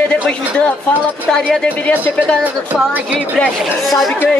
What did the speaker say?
Depois de fala putaria deveria ser pegada, falar de brecha. Sabe que eu